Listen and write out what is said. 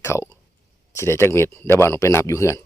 ข้าวสิได้จักเม็ด เดี๋ยวบ่าวนกไปนับอยู่เฮือน